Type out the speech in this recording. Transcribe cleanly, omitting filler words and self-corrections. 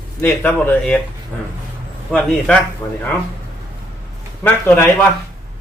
เลขสัปเหร่อเอก วันนี้ซะ วันนี้เอา มักตัวใดวะ